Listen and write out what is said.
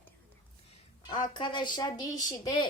Arkadaşlar dişi de.